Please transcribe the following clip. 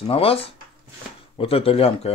На вас. Вот эта лямка.